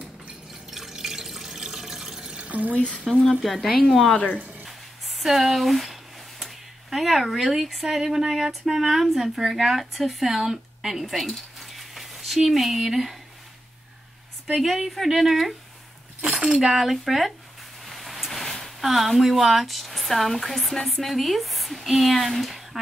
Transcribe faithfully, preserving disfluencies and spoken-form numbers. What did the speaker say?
Always filling up your dang water. So I got really excited when I got to my mom's and forgot to film anything. She made spaghetti for dinner with some garlic bread. Um, we watched some Christmas movies and